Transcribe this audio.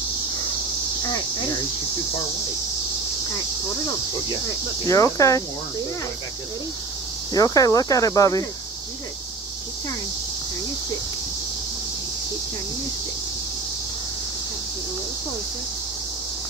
All right, ready? Yeah, she's too far away. All right, hold it over. Oh, yeah. All right, look. You okay? Clear your eyes. Ready? You okay? Look at it, Bubby. You're good. You're good. Keep turning. Turn your stick. Keep turning your stick. Okay, get a little closer.